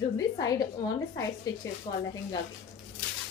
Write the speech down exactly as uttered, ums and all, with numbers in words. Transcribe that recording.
ఉంది. Side only side stitch చేసుకోవాలి లెహెంగాకి.